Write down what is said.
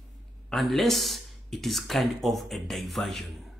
Unless it is kind of a diversion.